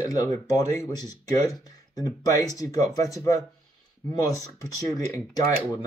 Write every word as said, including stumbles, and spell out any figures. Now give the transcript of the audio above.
A little bit of body, which is good. Then the base, you've got vetiver, musk, patchouli, and guaiacwood.